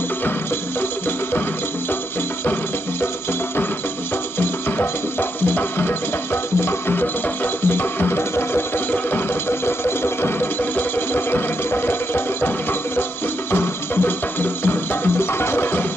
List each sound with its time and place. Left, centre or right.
4.4 s music: left